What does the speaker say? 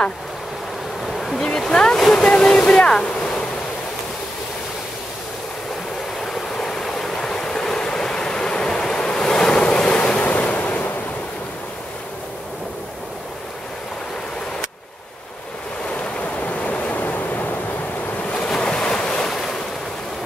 19 ноября.